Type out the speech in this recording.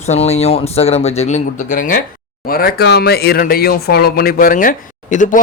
சேனலையும் இன்ஸ்டாகிராம் பேஜ்லையும் கொடுத்துக்கிறேங்க. மறக்காமல் இரண்டையும் ஃபாலோ பண்ணி பாருங்கள். இது.